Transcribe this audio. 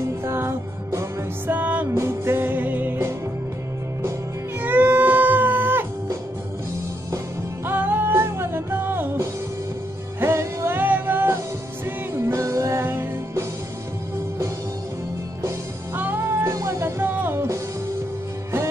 Town on a sunny day? Yeah, I wanna know, have you ever seen the rain? I wanna know.